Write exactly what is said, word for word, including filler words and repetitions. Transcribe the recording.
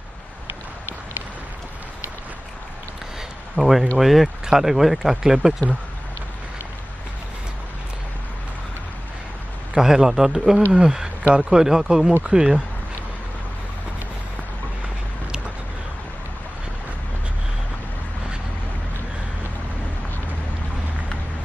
ဝဲဝဲခါတဲ့ဝဲကကလပ်ချနော်ကဟဲလာတော့ကာခွေတော့ခေါမခုရ။